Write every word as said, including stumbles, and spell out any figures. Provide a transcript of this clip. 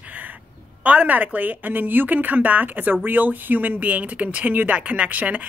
Automatically, and then you can come back as a real human being to continue that connection.